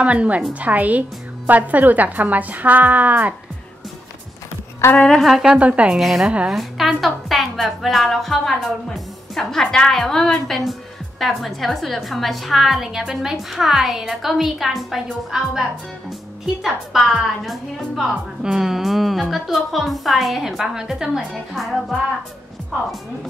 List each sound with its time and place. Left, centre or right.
0.0 s a woman's voice: right
5.2 s a woman's voice: centre
5.5 s a woman's voice: right
5.9 s a woman's voice: centre
6.2 s a woman's voice: right
6.5 s a woman's voice: centre
10.6 s a woman's voice: centre
17.1 s a woman's voice: centre
18.4 s a woman's voice: centre
21.3 s a woman's voice: centre